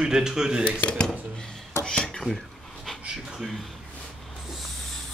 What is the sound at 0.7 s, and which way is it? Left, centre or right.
Speech, left.